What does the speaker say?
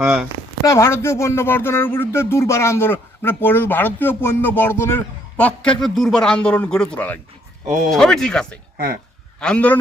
না, ভারতীয় পণ্য বর্জনের বিরুদ্ধে দুর্বার আন্দোলন, মানে ভারতীয় পণ্য বর্জনের পক্ষে একটা দুর্বার আন্দোলন করে তোলা লাগবে। সবই ঠিক আছে। হ্যাঁ। আন্দোলন।